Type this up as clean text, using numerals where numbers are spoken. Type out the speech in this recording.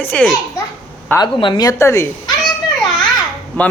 ఆగు, మమ్మీ వస్తుంది.